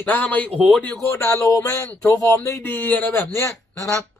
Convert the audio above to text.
นะทำไมโอ้โหดิโอโก้ดาโลแม่งโชว์ฟอร์มได้ดีอะไรแบบเนี้ยนะครับ